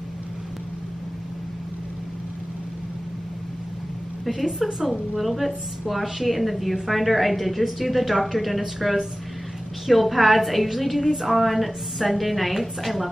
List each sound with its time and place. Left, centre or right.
4.3 s a woman's voice: centre